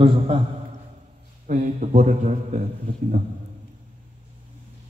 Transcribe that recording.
Zoo Paj, koj yog ib tug board of director lub no.